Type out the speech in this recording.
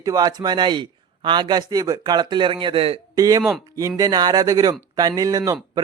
വാച്ച്മാനായി ആകാശ് ദീപ് കളത്തിലിറങ്ങിയത്. ടീമും ഇന്ത്യൻ ആരാധകരും തന്നിൽ നിന്നും